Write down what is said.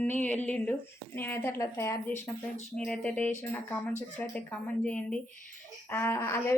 వెళ్ళిండు. నేనైతే అట్లా తయారు చేసిన ఫ్రెండ్స్. మీరైతే చేసిన నాకు కామెంట్ సెక్షన్లో అయితే కామెంట్ చేయండి. అదే.